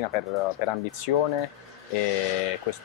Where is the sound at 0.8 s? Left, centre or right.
Left.